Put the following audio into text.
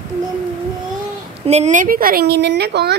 निन्ने भी करेंगी। निन्ने कौन?